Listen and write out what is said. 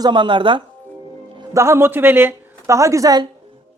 Zamanlarda daha motiveli, daha güzel.